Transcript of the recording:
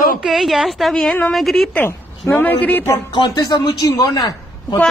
Ok, ya está bien, no me grite. No me grite. Contestas muy chingona.